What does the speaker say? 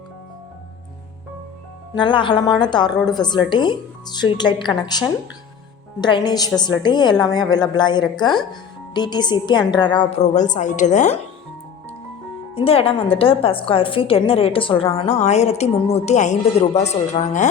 நல்ல அகலமான தார் road facility, street light connection, drainage facility எல்லாமே அவைலபிளாக இருக்குது. DTCP and RERA approvals ஆகிட்டுது. இந்த இடம் வந்துட்டு per square feet என்ன ரேட்டு சொல்கிறாங்கன்னா 1350 ரூபாய் சொல்கிறாங்க.